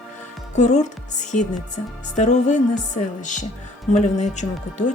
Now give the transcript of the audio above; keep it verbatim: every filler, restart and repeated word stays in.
Курорт Східниця, старовинне селище в мальовничому куточку.